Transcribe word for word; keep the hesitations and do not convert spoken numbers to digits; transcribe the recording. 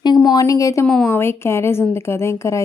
ఇంక మార్నింగ్ అయితే మా మావయ్య క్యారేజ్ ఉంది కదా, ఇంకా.